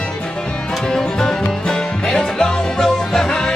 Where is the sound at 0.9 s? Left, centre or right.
Centre.